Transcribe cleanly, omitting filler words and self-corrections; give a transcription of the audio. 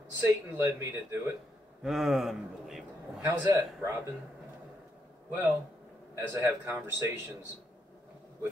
Satan led me to do it. Unbelievable. How's that, Robin? Well, as I have conversations with